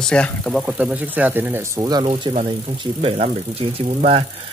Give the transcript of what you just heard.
Xe. Các bác quan tâm đến chiếc xe thì liên hệ số Zalo trên màn hình 0975709943.